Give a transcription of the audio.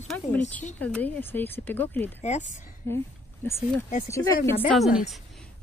Olha que bonitinha, cadê? Essa aí que você pegou, querida? Essa? É. Essa aí, ó. Essa aqui serve na dos Estados Unidos.